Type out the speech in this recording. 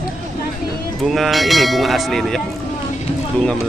Bunga ini, bunga asli ini ya. Bunga.